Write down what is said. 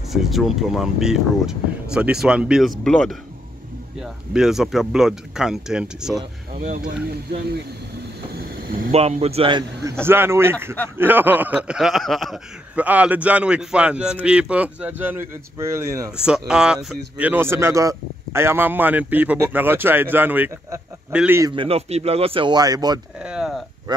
This is June plum and beetroot. So this one builds blood. Yeah. Builds up your blood content. So yeah. I have one named John Wick. Bamboo Giant John Wick. Yo. For all the John Wick fans, people. This is a John Wick with spirulina. So you know, so I am a man in people, but I go try John Wick. Believe me, enough people are gonna say why, but yeah.